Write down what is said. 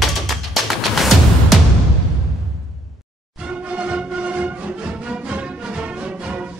(no speech)